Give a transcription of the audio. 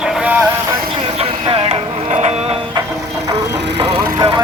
వచ్చుచున్నాడు.